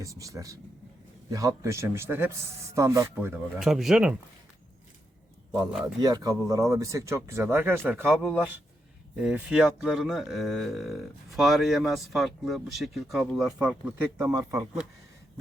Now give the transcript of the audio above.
Kesmişler. Bir hat döşemişler. Hep standart boyda bak ha. Tabii canım. Vallahi diğer kabloları alabilsek çok güzel. Arkadaşlar kablolar fiyatlarını fare yemez farklı, bu şekil kablolar farklı, tek damar farklı.